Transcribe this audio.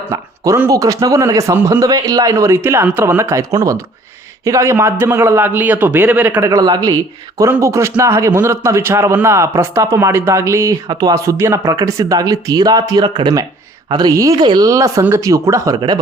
ಕೊರಂಗು ಕೃಷ್ಣಗೂ ನನಗೆ ಸಂಬಂಧವೇ ಇಲ್ಲ ಎನ್ನುವ ರೀತಿಯಲ್ಲಿ ಅಂತರವನ್ನು ಕಾಯ್ದುಕೊಂಡು ಬಂದರು. ಹೀಗಾಗಿ ಮಾಧ್ಯಮಗಳಲ್ಲಾಗಲಿ ಅಥವಾ ಬೇರೆ ಬೇರೆ ಕಡೆಗಳಲ್ಲಾಗಲಿ ಕೊರಂಗು ಕೃಷ್ಣ ಹಾಗೆ ಮುನಿರತ್ನ ವಿಚಾರವನ್ನು ಪ್ರಸ್ತಾಪ ಮಾಡಿದ್ದಾಗಲಿ ಅಥವಾ ಸುದ್ದಿಯನ್ನು ಪ್ರಕಟಿಸಿದ್ದಾಗಲಿ ತೀರಾ ತೀರಾ ಕಡಿಮೆ. ಆದರೆ ಈಗ ಎಲ್ಲ ಸಂಗತಿಯೂ ಕೂಡ ಹೊರಗಡೆ.